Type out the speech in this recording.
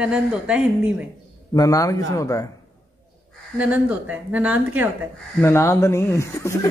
ननंद होता है हिंदी में। ननान किसमें होता है? ननंद होता है। ननांद क्या होता है? ननांद नहीं।